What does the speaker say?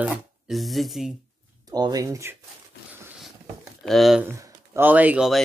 Zizzy Orange. Oh, there you go.